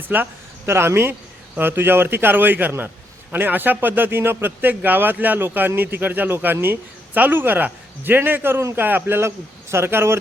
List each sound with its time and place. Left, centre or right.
0.0 s a man's voice: right